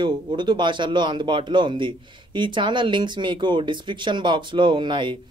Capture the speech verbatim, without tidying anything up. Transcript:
ఉర్దూ భాషల్లో అందుబాటులో ఉంది. ఈ ఛానల్ లింక్స్ మీకు డిస్క్రిప్షన్ బాక్స్లో ఉన్నాయి.